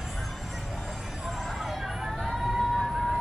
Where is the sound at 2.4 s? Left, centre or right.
Centre.